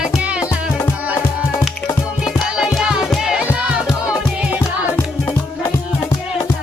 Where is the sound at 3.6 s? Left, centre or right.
Centre.